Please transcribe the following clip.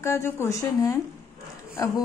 का जो क्वेश्चन है वो।